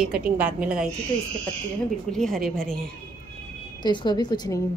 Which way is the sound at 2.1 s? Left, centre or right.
Centre.